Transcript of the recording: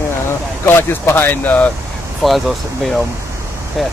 Go like this behind Fonzo's, you know.